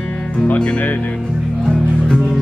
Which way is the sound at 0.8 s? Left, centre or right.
Left.